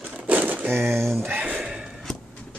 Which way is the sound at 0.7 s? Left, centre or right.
Right.